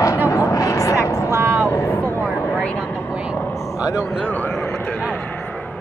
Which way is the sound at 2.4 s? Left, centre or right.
Left.